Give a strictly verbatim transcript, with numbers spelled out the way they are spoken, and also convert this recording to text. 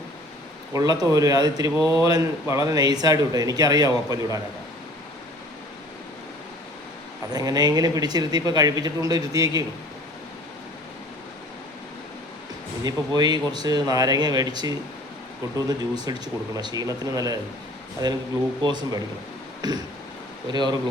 കൊള്ളത്ത് പോലും. അത് ഇത്തിരി പോലെ വളരെ നൈസായിട്ട് കിട്ടും. എനിക്കറിയാം അപ്പം ചൂടാനൊക്കെ. അതെങ്ങനെയെങ്കിലും പിടിച്ചിരുത്തി ഇപ്പോൾ കഴിപ്പിച്ചിട്ടുണ്ട്, ഇരുത്തിയേക്കാണ്. ഇനിയിപ്പോൾ പോയി കുറച്ച് നാരങ്ങ മേടിച്ച് കൊണ്ടുവന്ന് ജ്യൂസ് അടിച്ച് കൊടുക്കണം. ക്ഷീണത്തിന് നല്ലതല്ലേ. അതിന് ഗ്ലൂക്കോസും മേടിക്കണം. ഒരു കവറ്.